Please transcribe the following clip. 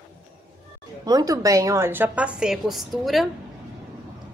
Muito bem, olha, já passei a costura.